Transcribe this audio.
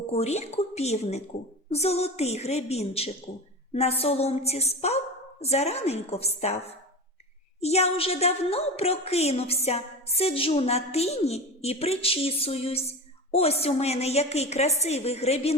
Кукуріку півнику, золотий гребінчику, на соломці спав, зараненько встав. Я уже давно прокинувся, сиджу на тині і причісуюсь. Ось у мене який красивий гребінець.